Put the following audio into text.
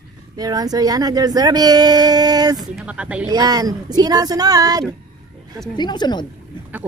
Veron Soriano, your service. Hindi na makatayo yung Ayan. Sino ang sunod? Sino ang sunod? Ako.